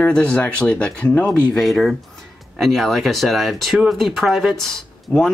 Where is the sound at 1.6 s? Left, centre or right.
Centre.